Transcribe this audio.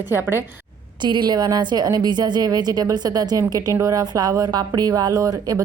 આપણે ચીરી લેવાના છે. અને બીજા જે વેજીટેબલ્સ હતા, જેમ કે ટિંડોરા, ફ્લાવર, પાપડી, વાલોર, એ.